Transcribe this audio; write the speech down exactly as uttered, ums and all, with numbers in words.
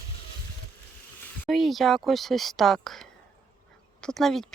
Ну і якось ось так. Тут навіть